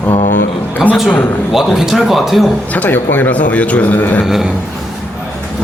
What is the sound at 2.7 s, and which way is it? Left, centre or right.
A man's voice, left.